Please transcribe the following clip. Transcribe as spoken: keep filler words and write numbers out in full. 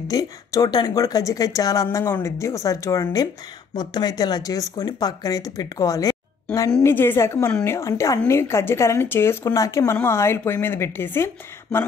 చూడటానికి కూడా కజ్జికాయ చాలా అందంగా ఉండిద్ది. ఒకసారి చూడండి. మొత్తం అయితే ఇలా చేసుకొని పక్కనైతే పెట్టుకోవాలి. అన్నీ చేశాక మనం అంటే అన్ని కజ్జికాయలన్నీ చేసుకున్నాకే మనం ఆయిల్ పొయ్యి మీద పెట్టేసి మనం.